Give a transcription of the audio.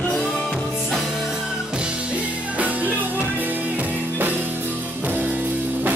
И от любви.